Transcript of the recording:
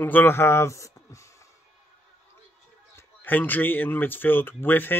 I'm going to have Hendry in midfield with him.